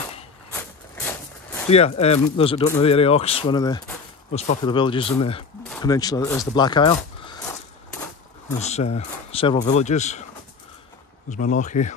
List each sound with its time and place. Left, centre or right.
1.7 s speech: centre
8.5 s speech: centre
11.2 s speech: centre